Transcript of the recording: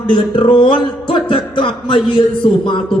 เดือดร้อนก็จะกลับมาเยือนสู่มาตุ